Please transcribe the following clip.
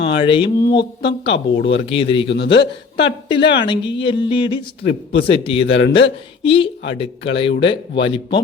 താഴെയും മൊത്തം cupboard work ചെയ്തിരിക്കുന്നത്. തട്ടിലാണെങ്കിൽ LED strip set ചെയ്തിട്ടുണ്ട്. ഈ അടുക്കളയുടെ വലിപ്പം.